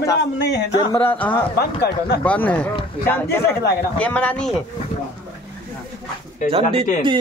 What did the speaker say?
नहीं है ना? Camera, हाँ। बंद कर दो ना। बंद है। शांति से खिलाएगा ना। Camera नहीं है। Jandi.